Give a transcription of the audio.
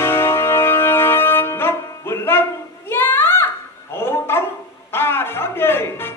Ngọc Quỳnh Lân. Dạ. Hộ tống ta trở về.